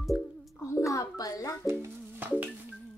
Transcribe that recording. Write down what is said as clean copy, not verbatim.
Oo nga pala.